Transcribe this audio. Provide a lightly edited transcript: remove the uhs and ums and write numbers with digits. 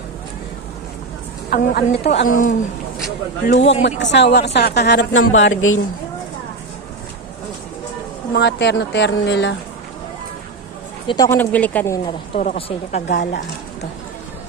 Ang ano nito, ang luwag, magkasawa ka sa kakahanap ng bargain. Yung mga terno-terno nila. Dito ako nagbili kanina. Turo ko sa inyo, kagala. Ito.